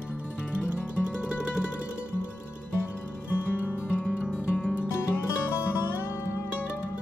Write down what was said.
(no speech)